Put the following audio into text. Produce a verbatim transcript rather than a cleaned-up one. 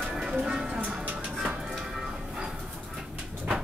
ほうじ茶もあります。